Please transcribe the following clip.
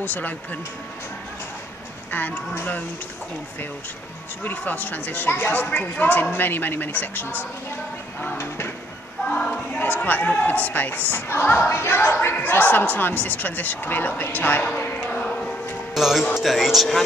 Doors will open and will load the cornfield. It's a really fast transition because the cornfield's in many, many, many sections. It's quite an awkward space. So sometimes this transition can be a little bit tight. Hello, stage.